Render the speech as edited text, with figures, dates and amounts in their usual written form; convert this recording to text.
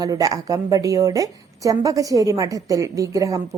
അകമ്പടിയോടെ ചെമ്പകശ്ശേരി മഠത്തിൽ വിഗ്രഹം.